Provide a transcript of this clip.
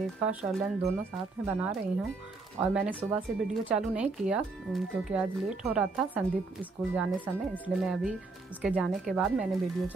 Breakfast और lunch दोनों साथ में बना रही हूँ। और मैंने सुबह से वीडियो चालू नहीं किया क्योंकि आज लेट हो रहा था संदीप स्कूल जाने समय, इसलिए मैं अभी उसके जाने के बाद मैंने वीडियो।